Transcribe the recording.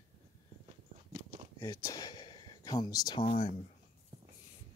It comes time.